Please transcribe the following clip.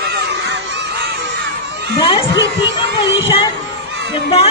Girls की तीनों position.